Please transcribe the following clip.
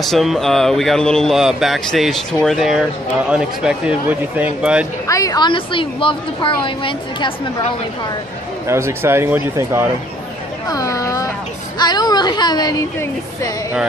Awesome. We got a little backstage tour there. Unexpected. What'd you think, bud? I honestly loved the part when we went to the cast member only part. That was exciting. What'd you think, Autumn? I don't really have anything to say. All right.